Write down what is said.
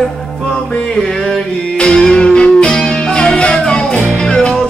For me and you. Oh, yeah, no.